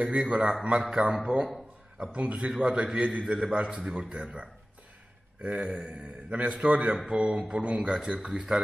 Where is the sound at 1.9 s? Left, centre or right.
Right.